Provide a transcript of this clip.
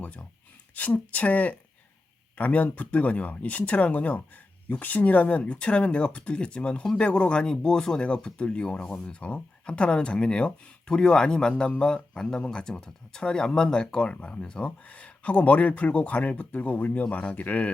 거죠. 신체라면 붙들거니와, 이 신체라는 건요, 육신이라면, 육체라면 내가 붙들겠지만 혼백으로 가니 무엇으로 내가 붙들리오라고 하면서 한탄하는 장면이에요. 도리어 아니 만남은 갖지 못하다. 차라리 안 만날 걸 말하면서 하고 머리를 풀고 관을 붙들고 울며 말하기를.